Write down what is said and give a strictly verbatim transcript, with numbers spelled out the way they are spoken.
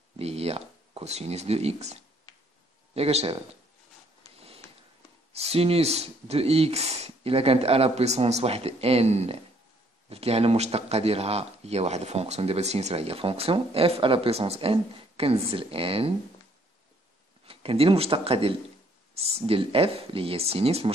اللي هي cosinus de x، ياك الشباب؟ Sinus de x الا كانت à la puissance واحد n، درت ليها المشتقة ديالها هي واحد ال fonction. دابا sinus راه هي fonction، f à la puissance n، كنزل n، كندير المشتقة ديال ديال f اللي هي ال sinus.